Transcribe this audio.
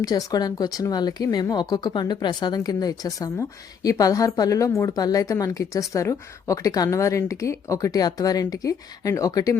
చేసుకోవడానికి వచ్చిన వాళ్ళకి మేము ఒక్కొక్క పండు ప్రసాదం కింద ఇచ్చేసాము. ఈ 16 పళ్ళులో 3 పళ్ళు అయితే మనకి ఇచ్చేస్తారు. ఒకటి కన్నవారింటికి, ఒకటి అత్తవారింటికి అండ్ ఒకటి.